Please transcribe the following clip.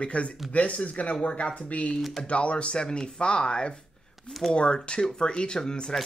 Because this is going to work out to be $1.75 for each of them. So that's